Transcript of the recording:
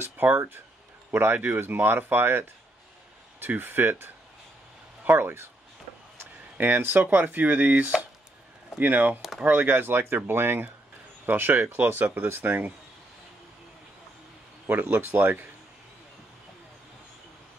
This part, what I do is modify it to fit Harleys. And sell quite a few of these. You know, Harley guys like their bling. But I'll show you a close-up of this thing, what it looks like.